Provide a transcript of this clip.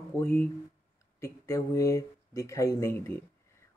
कोई टिकते हुए दिखाई नहीं दिए।